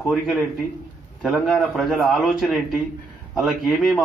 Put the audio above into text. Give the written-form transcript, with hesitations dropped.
కోరికలేంటి, తెలంగాణ ప్రజల ఆలోచన ఏంటి, వాళ్ళకి ఏమేమి.